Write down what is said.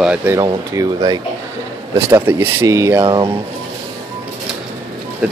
But they don't do like the stuff that you see that